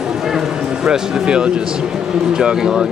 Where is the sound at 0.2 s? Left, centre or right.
Centre.